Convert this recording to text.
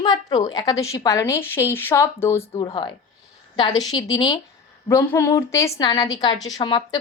মাত্র একাদশী পালনে সেই সব দোষ দূর হয়। দ্বাদশীর দিনে ব্রহ্ম মুহূর্তে স্নানাদি কার্য সমাপ্ত।